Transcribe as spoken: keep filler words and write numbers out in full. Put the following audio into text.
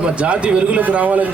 జాతి వెలుగులోకి రావాలని.